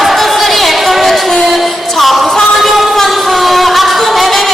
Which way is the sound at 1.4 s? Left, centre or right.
Centre.